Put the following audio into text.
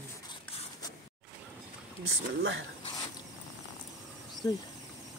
بسم الله.